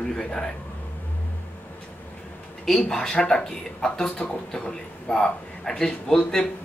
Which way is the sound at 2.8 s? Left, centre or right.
Centre.